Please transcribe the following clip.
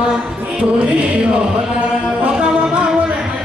Torí ọ̀la. Ọ̀gá wa máa wọlé.